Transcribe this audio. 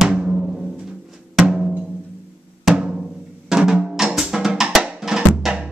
(no speech)